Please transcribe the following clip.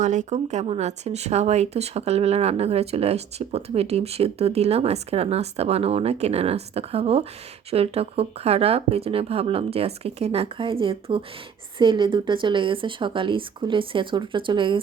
আলাইকুম, কেমন আছেন সবাই? তো সকালবেলা রান্নাঘরে চলে আসছি। প্রথমে ডিম সিদ্ধ দিলাম। আজকে নাস্তা বানাবো না, কেনা নাস্তা খাবো। শরীরটা খুব খারাপ, এই জন্য ভাবলাম যে আজকে কেনা খাই। যেহেতু ছেলে দুটো চলে গেছে সকালে স্কুলে, ছোটোটা চলে গেছে।